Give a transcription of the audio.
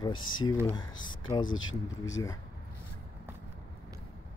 Красиво, сказочно, друзья.